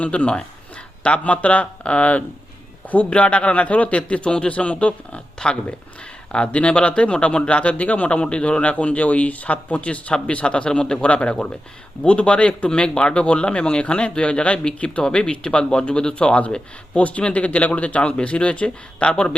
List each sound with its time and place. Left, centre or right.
0.0 s a man's voice: left
10.7 s speech: centre
11.0 s a man's voice: left